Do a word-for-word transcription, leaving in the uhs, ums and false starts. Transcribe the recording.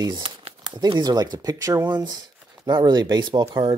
These, I think these are like the picture ones. Not really baseball card.